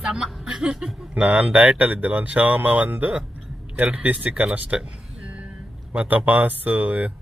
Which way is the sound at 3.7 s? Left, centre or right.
Right.